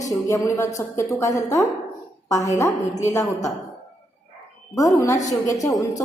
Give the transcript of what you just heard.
शेवग्यामुळे मला शक्यतो काय झाला, पाहायला भेटलेला होता. भर उन्हात शेवग्याच्या उंच.